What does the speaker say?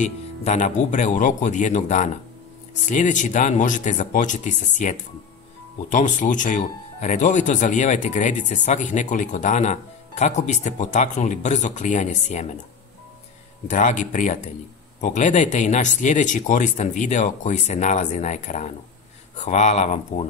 Da nabubre u roku od jednog dana. Sljedeći dan možete započeti sa sjetvom. U tom slučaju redovito zalijevajte gredice svakih nekoliko dana kako biste potaknuli brzo klijanje sjemena. Dragi prijatelji, pogledajte i naš sljedeći koristan video koji se nalazi na ekranu. Hvala vam puno.